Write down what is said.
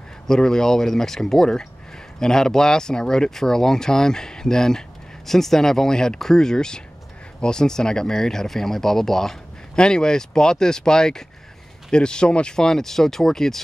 literally all the way to the Mexican border. And I had a blast and I rode it for a long time. And then since then I've only had cruisers. Well, since then I got married, had a family, blah, blah, blah. Anyways, bought this bike. It is so much fun. It's so torquey. It's